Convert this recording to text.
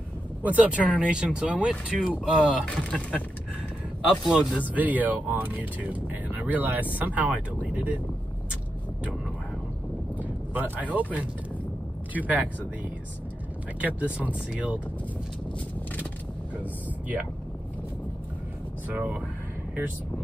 What's up, Turner Nation? So I went to upload this video on YouTube and I realized somehow I deleted it. Don't know how. But I opened two packs of these. I kept this one sealed because, yeah. So here's